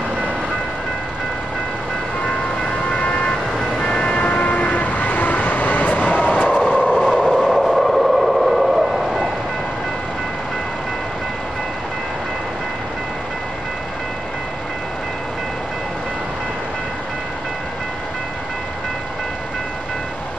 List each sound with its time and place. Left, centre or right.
3.0 s vehicle: left
6.9 s train: right
7.3 s train: centre